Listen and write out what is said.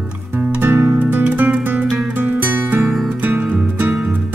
(no speech)